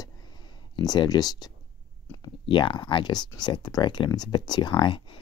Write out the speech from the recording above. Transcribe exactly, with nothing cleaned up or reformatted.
Instead of just, yeah, I just set the brake limits a bit too high.